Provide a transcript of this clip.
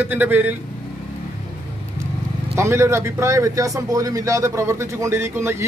പേരിൽ തമ്മിലൊരു അഭിപ്രായ വ്യത്യാസം പോലും ഇല്ലാതെ പ്രവർത്തിച്ചു കൊണ്ടിരിക്കുന്ന ഈ